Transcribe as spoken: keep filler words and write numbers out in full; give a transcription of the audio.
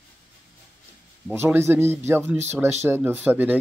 Bonjour les amis, bienvenue sur la chaîne Fabelec.